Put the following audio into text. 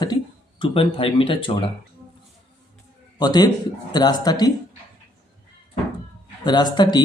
2.5 metre চওড়া। অতএব রাস্তাটি